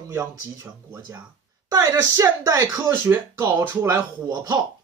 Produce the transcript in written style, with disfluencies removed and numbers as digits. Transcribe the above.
中央集权国家，带着现代科学搞出来火炮。